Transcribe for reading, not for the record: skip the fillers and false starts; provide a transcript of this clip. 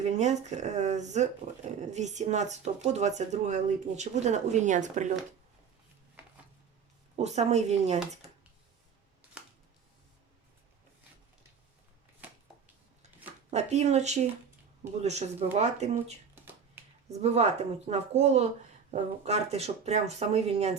Вільнянськ з 18 по 22 липня. Чи буде у Вільнянськ прильот? У самий Вільнянськ. На півночі буду що збиватимуть. Збиватимуть навколо карти, щоб прямо в самий Вільнянськ.